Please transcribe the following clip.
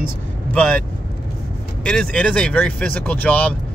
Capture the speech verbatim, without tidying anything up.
But it is it is a very physical job.